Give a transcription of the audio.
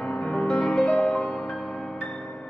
(no speech)